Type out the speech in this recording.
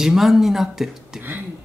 自慢になってるっていうね。